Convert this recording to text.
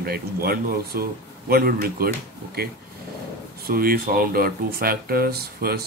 Write 1 also, 1 would be good. Okay, so we found our two factors. First